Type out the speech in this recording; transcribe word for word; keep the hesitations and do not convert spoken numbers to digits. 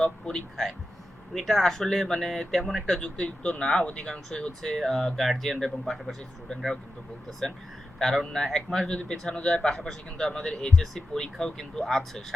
পরীক্ষায়, এটা আসলে মানে তেমন একটা যুক্তিযুক্ত না। অধিকাংশই হচ্ছে গার্জিয়ান এবং পাশাপাশি স্টুডেন্টরাও কিন্তু বলতেছেন, কারণ এক মাস যদি পেছানো যায়, পাশাপাশি কিন্তু আমাদের এইচএসসি পরীক্ষাও কিন্তু আছে।